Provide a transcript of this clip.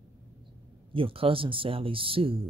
Your cousin Sally Sue.